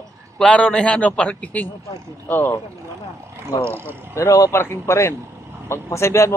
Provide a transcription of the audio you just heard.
Klaro na yan, no parking. Oo. Oo. Pero parking pa rin. Pagpasabihan mo.